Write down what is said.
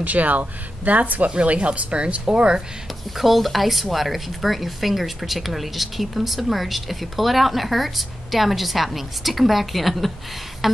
Gel. That's what really helps burns. Or cold ice water. If you've burnt your fingers particularly, just keep them submerged. If you pull it out and it hurts, damage is happening. Stick them back in. And